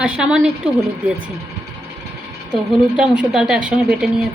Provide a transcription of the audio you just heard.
আর সামান্য একটু হলুদ দিয়েছি। তো হলুদটা মুসুর ডালটা একসঙ্গে বেটে নিয়েছি।